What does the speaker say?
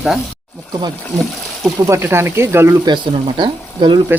ఉప్పు పట్టడానికి గల్లులు వేస్తున్నాను అనమాట. గల్లులు.